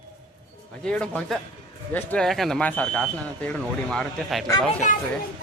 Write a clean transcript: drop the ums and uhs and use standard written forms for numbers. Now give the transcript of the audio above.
म्हणजे इकडून फक्त जस्ट एखादा माझ्यासारखा असला ना, तर इकडून उडी मारून त्या साईडला जाऊ शकतोय.